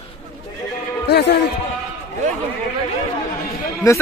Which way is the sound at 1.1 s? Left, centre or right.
Left.